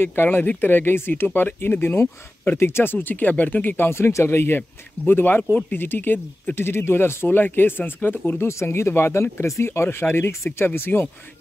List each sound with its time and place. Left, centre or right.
0.0 s speech: left
6.5 s speech: left
8.5 s speech: left